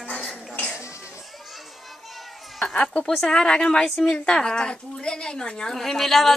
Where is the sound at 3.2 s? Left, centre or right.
Centre.